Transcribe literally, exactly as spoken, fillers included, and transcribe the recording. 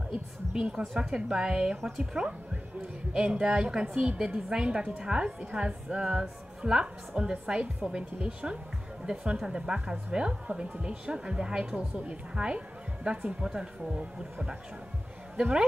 It's been constructed by HortiPro, and uh, you can see the design that it has. It has uh, flaps on the side for ventilation, the front and the back as well for ventilation, and the height also is high. That's important for good production. The variety